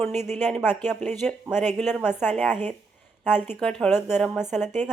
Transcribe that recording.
फोडणी दिली आणि बाकी आपले जे रेग्युलर मसाले आहेत, लाल तिखट, हळद, गरम मसाला ते.